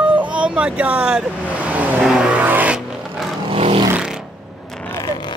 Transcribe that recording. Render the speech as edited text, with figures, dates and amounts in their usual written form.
Oh my God.